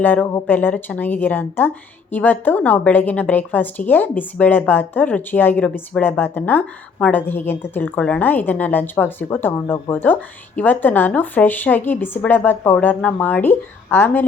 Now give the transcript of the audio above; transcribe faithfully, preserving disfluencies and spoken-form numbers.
ಎಲ್ಲರೂ ಹೋಪ್ ಎಲ್ಲರೂ ಚೆನ್ನಾಗಿದ್ದೀರಾ ಅಂತ. ಇವತ್ತು ನಾವು ಬೆಳಗಿನ ಬ್ರೇಕ್ಫಾಸ್ಟಿಗೆ ಬಿಸಿಬೇಳೆ ಬಾತು, ರುಚಿಯಾಗಿರೋ ಬಿಸಿಬೇಳೆ ಬಾತನ್ನು ಮಾಡೋದು ಹೇಗೆ ಅಂತ ತಿಳ್ಕೊಳ್ಳೋಣ. ಇದನ್ನು ಲಂಚ್ ಬಾಕ್ಸಿಗೂ ತೊಗೊಂಡೋಗ್ಬೋದು. ಇವತ್ತು ನಾನು ಫ್ರೆಶ್ ಆಗಿ ಬಿಸಿಬೇಳೆ ಬಾತ್ ಪೌಡರ್ನ ಮಾಡಿ ಆಮೇಲೆ.